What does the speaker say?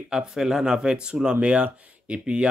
ap fè lanavèt sou lanmè a, epi.